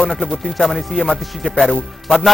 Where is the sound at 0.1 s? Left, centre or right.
Centre.